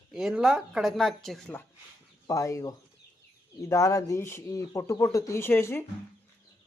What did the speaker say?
ఏంలా కడక్నాథ్ చిక్స్లా. ఇగో ఈ దాన తీసి, ఈ పొట్టు పొట్టు తీసేసి.